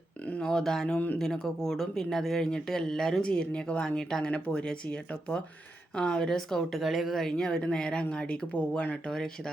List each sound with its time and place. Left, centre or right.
0.4 s speech: centre
0.9 s speech: left
1.2 s speech: centre
6.7 s speech: centre; by 9.0 s left
9.0 s speech: centre